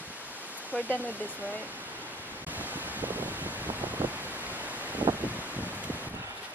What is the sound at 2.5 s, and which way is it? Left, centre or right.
Wind, right.